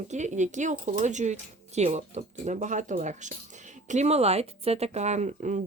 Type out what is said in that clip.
Які охолоджують тіло, тобто набагато легше. Клімалайт — це така.